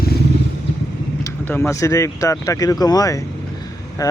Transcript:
তো মসজিদে ইফতারটা কীরকম হয়?